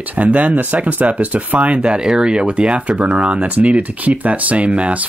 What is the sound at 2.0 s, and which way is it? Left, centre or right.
Speech, centre.